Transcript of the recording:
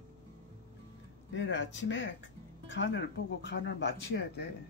내일 아침에 간을 보고 간을 맞춰야 돼.